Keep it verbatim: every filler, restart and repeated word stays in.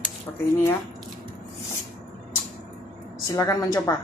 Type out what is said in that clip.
Seperti ini ya. Silakan mencoba.